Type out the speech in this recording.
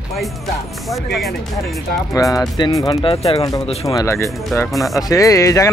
3 ঘন্টা 4 ঘন্টার মতো সময় লাগে। তো এখন আসে এই জায়গায়।